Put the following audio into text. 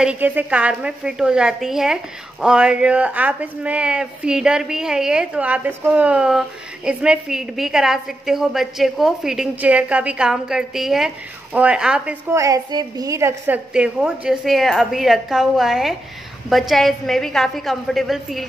तरीके से कार में फिट हो जाती है। और आप इसमें फीडर भी है ये, तो आप इसको इसमें फीड भी करा सकते हो बच्चे को, फीडिंग चेयर का भी काम करती है। और आप इसको ऐसे भी रख सकते हो जैसे अभी रखा हुआ है, बच्चा इसमें भी काफ़ी कंफर्टेबल फील।